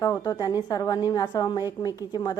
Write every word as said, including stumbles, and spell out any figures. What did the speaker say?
होतो, त्यांनी सर्वांनी असं एकमेकीची मदत.